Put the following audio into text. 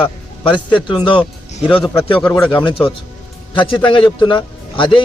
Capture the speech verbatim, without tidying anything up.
పరిస్థితి ఎట్లుందో ఈరోజు ప్రతి ఒక్కరు కూడా గమనించవచ్చు. ఖచ్చితంగా చెప్తున్నా, అదే.